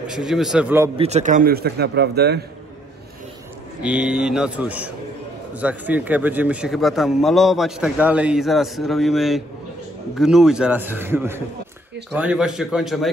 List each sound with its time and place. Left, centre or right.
0.0 s a man's voice: centre
1.0 s speech: right
3.8 s a man's voice: centre